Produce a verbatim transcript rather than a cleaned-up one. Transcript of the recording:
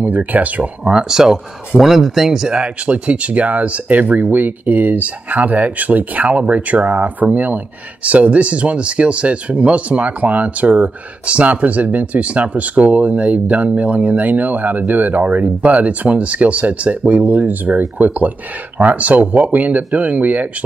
With your Kestrel. All right. So one of the things that I actually teach the guys every week is how to actually calibrate your eye for milling. So this is one of the skill sets. Most of my clients are snipers that have been through sniper school and they've done milling and they know how to do it already, but it's one of the skill sets that we lose very quickly. All right. So what we end up doing, we actually